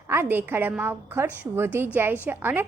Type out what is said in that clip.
આ દેખાડામાં ખર્ચ વધી જાય છે અને.